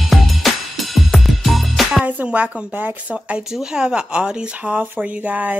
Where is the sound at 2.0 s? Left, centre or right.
Right.